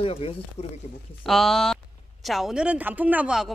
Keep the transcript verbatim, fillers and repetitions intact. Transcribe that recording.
여섯 그루밖에 못 했어. 아, 자, 오늘은 단풍나무하고.